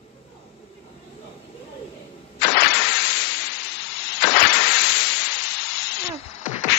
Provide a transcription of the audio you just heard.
Oh.